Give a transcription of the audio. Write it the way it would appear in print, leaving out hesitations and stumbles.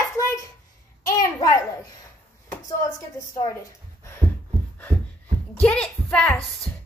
Left leg and right leg. So let's get this started. Get it fast.